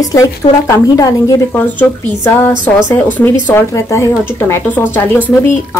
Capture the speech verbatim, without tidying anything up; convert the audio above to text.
Like थोड़ा कम ही डालेंगे because जो पिज़्ज़ा सॉस है उसमें भी सॉल्ट रहता है और जो टोमेटो सॉस डाली है उसमें भी।